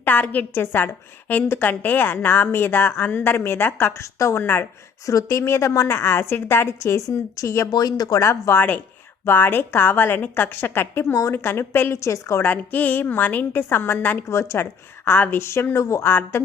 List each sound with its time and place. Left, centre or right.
0.0 s a woman's voice: left
4.0 s a woman's voice: left
4.4 s a woman's voice: left
5.0 s a woman's voice: left
7.7 s speech: left
8.2 s a woman's voice: left
8.5 s a woman's voice: left
11.1 s a woman's voice: left
11.4 s a woman's voice: left
11.9 s a woman's voice: left
12.4 s a woman's voice: left
14.3 s a woman's voice: left